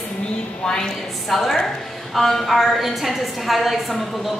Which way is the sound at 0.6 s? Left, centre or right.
Centre.